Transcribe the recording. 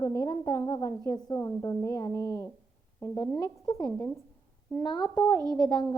నిరంతరంగా పనిచేస్తూ ఉంటుంది అని. And next sentence, నాతో ఈ విధంగా.